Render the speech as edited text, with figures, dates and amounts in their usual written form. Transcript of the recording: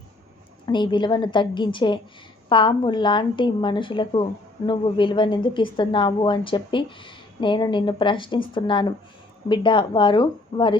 నీ విలువను తగ్గించే పాము లాంటి మనుషులకు నువ్వు విలువనెందుకు ఇస్తున్నావు అని చెప్పి నేను నిన్ను ప్రశ్నిస్తున్నాను బిడ్డ. వారు వారి.